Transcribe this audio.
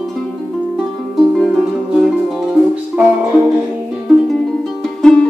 Oaks. Oh.